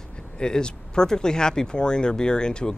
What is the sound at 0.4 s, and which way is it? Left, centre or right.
Speech, left.